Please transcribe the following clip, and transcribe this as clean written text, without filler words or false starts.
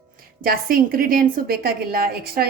ಜಾಸ್ತಿ ಇಂಗ್ರೀಡಿಯೆಂಟ್ಸು ಬೇಕಾಗಿಲ್ಲ, ಎಕ್ಸ್ಟ್ರಾ.